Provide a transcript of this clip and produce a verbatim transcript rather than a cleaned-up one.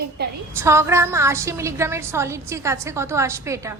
ছ গ্রাম আশি মিলিগ্রামের সলিড চিক আছে, কত আসবে এটা?